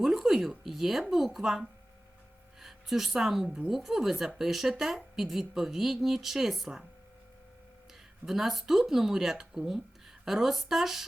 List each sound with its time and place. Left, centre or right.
0.0 s a sound: centre
0.4 s a woman's voice: centre
8.2 s a woman's voice: centre